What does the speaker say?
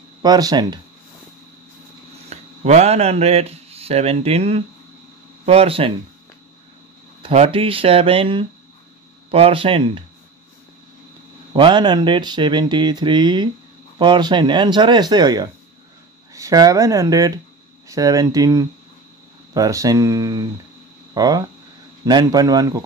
Percent, 117%, 37%, 173%। Answer यस्तै हो यो, 717% हो। 9.1 को।